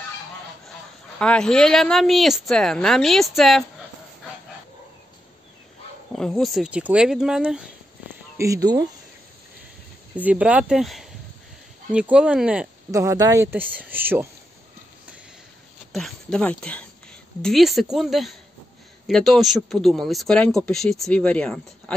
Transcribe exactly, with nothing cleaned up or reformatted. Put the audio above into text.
А Геля на місце, на місце. Ой, гуси втікли від мене. Йду зібрати. Ніколи не догадаєтесь, що. Так, давайте. Дві секунди для того, щоб подумали. Скоренько пишіть свій варіант. А